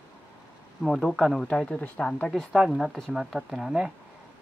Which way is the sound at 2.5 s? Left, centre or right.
Centre.